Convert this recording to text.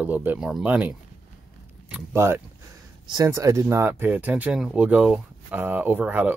A little bit more money. But since I did not pay attention, we'll go over how to